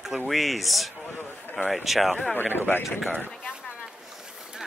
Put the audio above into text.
Louise. All right, ciao. We're gonna go back to the car.